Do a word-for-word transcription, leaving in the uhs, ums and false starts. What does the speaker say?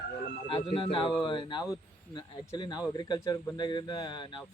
ಅದನ್ನ ನಾವು ನಾವು ಆಕ್ಚುಲಿ ನಾವು ಅಗ್ರಿಕಲ್ಚರ್ ಬಂದಾಗಿಂದ ನಾವು.